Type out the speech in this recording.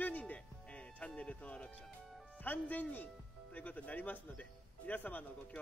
人で、チャンネル登録者の3000人ということになりますので、皆様のご協